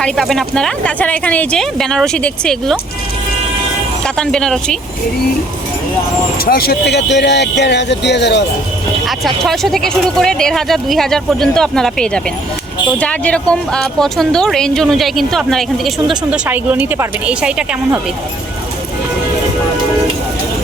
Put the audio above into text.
শাড়ি পাবেন আপনারা। তাছাড়া এখানে এই যে বেনারসি দেখছি, এগুলো কাতান বেনারসি। 600 থেকে 1,500, 2000 আছে। আচ্ছা, 600 থেকে শুরু করে 1500, 2000 পর্যন্ত আপনারা পেয়ে যাবেন। তো যার যেরকম পছন্দ রেঞ্জ অনুযায়ী কিন্তু আপনারা এখান থেকে সুন্দর সুন্দর শাড়িগুলো নিতে পারবেন। এই শাড়িটা কেমন হবে?